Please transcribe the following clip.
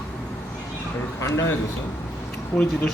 একটু ঠান্ডা হয়ে গেছে। পরিচিত।